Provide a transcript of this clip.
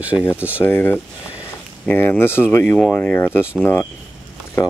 So you have to save it. And this is what you want here, this nut. It's got a